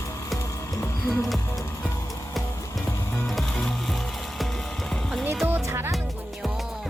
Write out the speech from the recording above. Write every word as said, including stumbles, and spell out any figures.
언니도 잘하는군요.